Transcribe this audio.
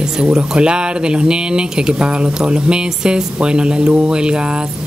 El seguro escolar de los nenes, que hay que pagarlo todos los meses, bueno, la luz, el gas.